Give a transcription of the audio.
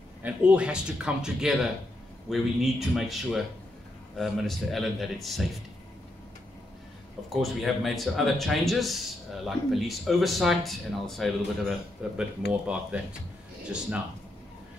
And all has to come together where we need to make sure, Minister Allen, that it's safety. Of course, we have made some other changes, like police oversight, and I'll say a little bit more about that just now.